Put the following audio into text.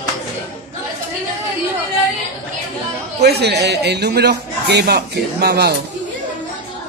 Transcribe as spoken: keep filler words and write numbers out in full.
¿Cuál es el, el- el número que, va- que más vago?